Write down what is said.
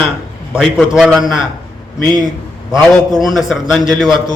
भाई कोतवालांना मी भावपूर्ण श्रद्धांजली वाहतो.